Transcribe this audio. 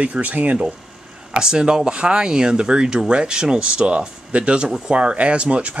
Speakers handle. I send all the high end, the very directional stuff that doesn't require as much